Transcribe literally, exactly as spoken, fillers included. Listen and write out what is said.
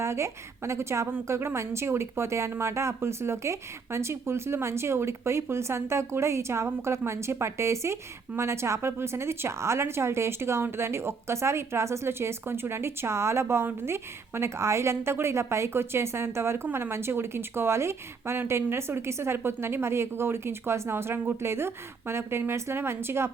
అలాగే మనకు చేప ముక్కలు కూడా మంచిగా ఉడికిపోతాయి అన్నమాట. ఆ పులుసులోకి మంచి పులుసులు మంచిగా ఉడికిపోయి పులుసు అంతా కూడా ఈ చేప ముక్కలకు మంచిగా పట్టేసి మన చేపల పులుసు అనేది చాలా అంటే చాలా టేస్ట్గా ఉంటుందండి. ఒక్కసారి ఈ ప్రాసెస్లో చేసుకొని చూడండి, చాలా బాగుంటుంది. మనకు ఆయిల్ అంతా కూడా ఇలా పైకి వచ్చేసేంత వరకు మనం మంచిగా ఉడికించుకోవాలి. మనం టెన్ మినిట్స్ ఉడికిస్తే సరిపోతుందండి, మరీ ఎక్కువగా ఉడికించుకోవాల్సిన అవసరం కూడా లేదు. మనకు టెన్ మినిట్స్లోనే మంచిగా.